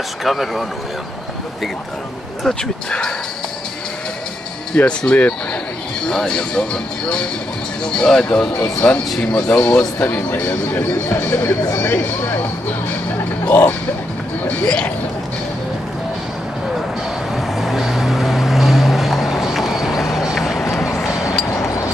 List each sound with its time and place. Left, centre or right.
0.2 s speech: centre
2.4 s speech: centre
4.7 s speech: centre
13.5 s speech: left
17.4 s vehicle: centre
21.5 s a sound: left